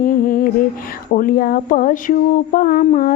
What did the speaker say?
રે. ઓલિયા પશુ પામ.